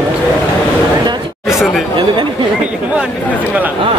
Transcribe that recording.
అనిపిస్తుంది. ఎందుకని? ఏమో అనిపిస్తుంది సినిమాలో.